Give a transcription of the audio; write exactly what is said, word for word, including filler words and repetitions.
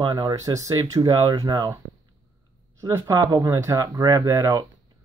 Out. It says save two dollars now. So just pop open the top, grab that out.